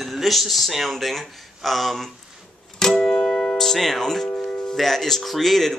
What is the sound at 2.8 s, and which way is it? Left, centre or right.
Music, centre.